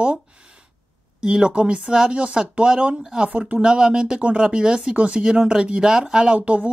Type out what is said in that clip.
Y los comisarios actuaron afortunadamente con rapidez y consiguieron retirar al autobús.